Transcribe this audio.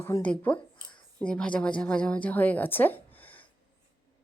যখন দেখব যে ভাজা ভাজা ভাজা ভাজা হয়ে গেছে।